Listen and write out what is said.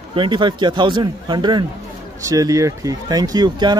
25 क्या 1000 100? चलिए ठीक, thank you. क्या?